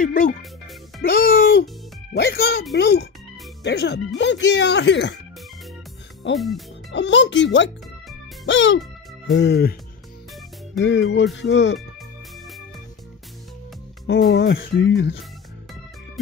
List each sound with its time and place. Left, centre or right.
0.0 s speech: left
6.3 s speech: centre
6.9 s speech: left
10.8 s speech: left
14.0 s speech: left